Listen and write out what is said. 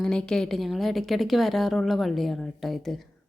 അങ്ങനെയൊക്കെ ആയിട്ട് ഞങ്ങൾ ഇടയ്ക്കിടയ്ക്ക് വരാറുള്ള പള്ളിയാണ് കേട്ടോ ഇത്.